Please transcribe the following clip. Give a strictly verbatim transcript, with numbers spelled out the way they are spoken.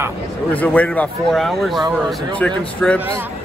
It was it waited about four hours Four hour for some chicken strips.